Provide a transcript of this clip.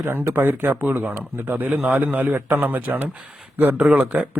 2 പയർ ക്യാപ്പുകൾ കാണും. എന്നിട്ട് അതിൽ 4 4 8 എണ്ണം വെച്ചാണ് ഗർഡറുകളൊക്കെ.